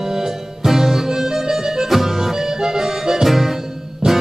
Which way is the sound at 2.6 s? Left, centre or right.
Right.